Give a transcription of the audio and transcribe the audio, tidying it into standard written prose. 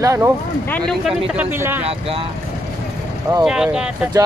No? Nandun kami sa kabila. Jaga. Ah, okay. Jaga. Sa